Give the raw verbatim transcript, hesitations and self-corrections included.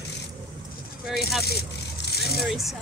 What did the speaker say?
I'm very happy. I'm very sad.